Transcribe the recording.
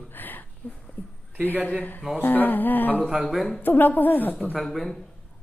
ঠিক আছে, নমস্কার, ভালো থাকবেন। তোমরা কোথায় সুস্থ থাকো? থাকবেন।